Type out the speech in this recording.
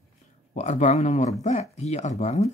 و40 مربع هي 40.